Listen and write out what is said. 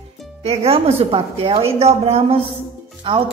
Pegamos o papel e dobramos ao